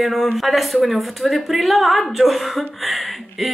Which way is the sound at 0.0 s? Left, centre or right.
Centre.